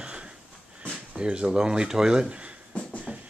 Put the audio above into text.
Here's a lonely toilet.